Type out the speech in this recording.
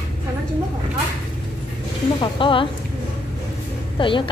Nó chỉ mất khỏi khó. Mất khỏi khó hả? Tự nhiên.